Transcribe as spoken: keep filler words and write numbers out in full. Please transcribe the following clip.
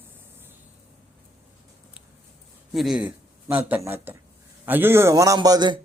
இரு இரு, நான் தரேன் நான் தரேன். ஐயோ, வேணாம் பாது.